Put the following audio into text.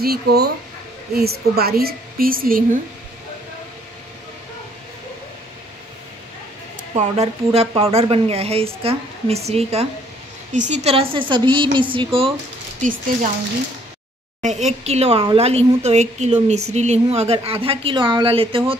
मिश्री को इसको बारीक पीस ली हूँ। पाउडर पूरा पाउडर बन गया है इसका, मिश्री का। इसी तरह से सभी मिश्री को पीसते जाऊंगी। मैं 1 किलो आंवला ली हूँ तो 1 किलो मिश्री ली हूँ। अगर आधा किलो आंवला लेते हो।